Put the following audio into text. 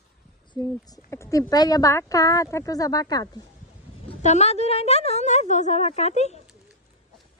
Gente, aqui tem pé de abacate. Aqui os abacates. Tá maduro ainda não, né, vó, os abacate?